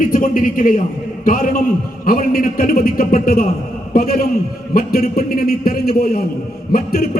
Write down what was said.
കൊണ്ടിരിക്കുകയാണ്. കാരണം അവൾ നിനക്ക് അനുവദിക്കപ്പെട്ടതാ. പകരം മറ്റൊരു പെണ്ണിനെ നീ തെരഞ്ഞു പോയാൽ, മറ്റൊരു